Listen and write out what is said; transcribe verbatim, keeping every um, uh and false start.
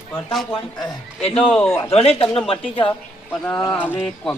ભરતા પાણી. એ તો વાંધો નહીં, તમને મટી જાવ, પણ અમે એક કામ.